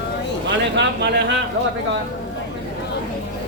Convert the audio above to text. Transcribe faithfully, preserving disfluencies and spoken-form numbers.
มาเลยครับ มาเลยฮะ รอดไปก่อน